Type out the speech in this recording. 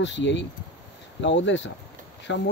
Rusiei, la Odessa. Și a murit.